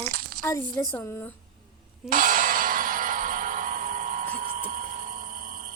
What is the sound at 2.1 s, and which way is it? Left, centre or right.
Clang, right.